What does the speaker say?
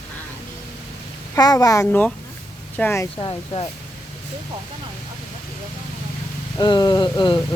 ผ้าวางเนาะ ใช่ใช่ใช่ ซื้อของซะหน่อย เอาถุงพลาสติกแล้วก็อะไรนะ เออเออ